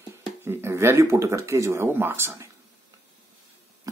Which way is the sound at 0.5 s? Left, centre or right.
Right.